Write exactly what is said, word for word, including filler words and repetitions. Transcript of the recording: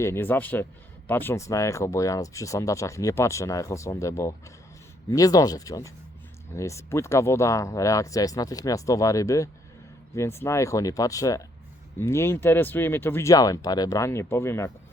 Nie zawsze patrząc na echo, bo ja przy sandaczach nie patrzę na echosondę, bo nie zdążę wciąć. Jest płytka woda, reakcja jest natychmiastowa ryby, więc na echo nie patrzę. Nie interesuje mnie to, widziałem parę brań, nie powiem, jak.